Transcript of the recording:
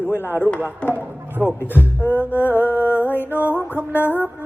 ถึงเวลาลูกรัก โชคดี เอิงเอ๋ยน้อมคำนับ